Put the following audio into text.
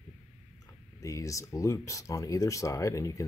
these loops on either side, and you can